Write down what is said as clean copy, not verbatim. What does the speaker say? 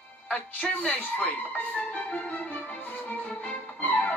A chimney sweep.